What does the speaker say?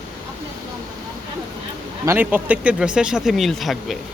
মানে প্রত্যেকটা ড্রেসের সাথে মিল থাকবে।